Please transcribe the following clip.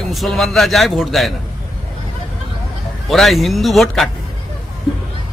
মুসলমানরা যায় ভোট দেয় না, ওরা হিন্দু ভোট কাটে।